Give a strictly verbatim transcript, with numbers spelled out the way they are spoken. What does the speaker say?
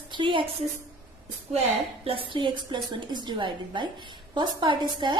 Three x square plus three x plus one is divided by, first part इसका है।